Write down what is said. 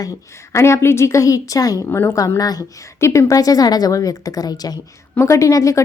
आहे आणि आपली जी काही इच्छा आहे, मनोकामना आहे, ती पिंपळाच्या झाडाजवळ व्यक्त करायची आहे. मग कठीणातली.